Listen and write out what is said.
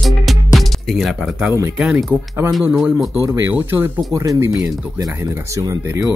En el apartado mecánico, abandonó el motor V8 de poco rendimiento de la generación anterior.